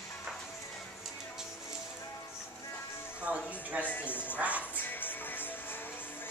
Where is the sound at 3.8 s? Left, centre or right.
Left.